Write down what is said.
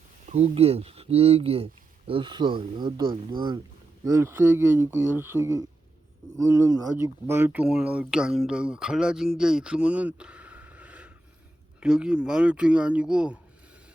두 개, 네 개, 여섯, 여덟, 열, 13개니까 13개는 아직 마늘종 올라올 게 아닙니다. 갈라진 게 있으면은 여기 마늘종이 아니고.